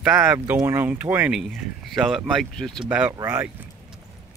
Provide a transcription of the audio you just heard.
5 going on 20, so it makes us about right.